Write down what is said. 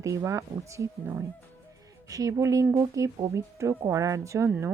দেওয়া উচিত নয়। শিবলিঙ্গকে পবিত্র করার জন্য।